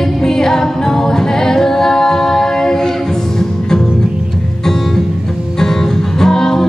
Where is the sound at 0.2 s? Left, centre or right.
Centre.